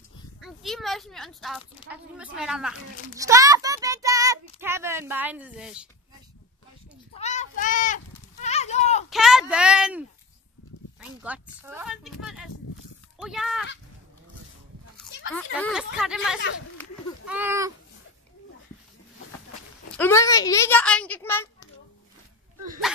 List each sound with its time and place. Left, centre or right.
0.4 s speech: centre
3.2 s child singing: centre
4.6 s speech: centre
7.2 s a sound: centre
9.1 s speech: centre
15.3 s speech: centre
20.0 s a child's voice: centre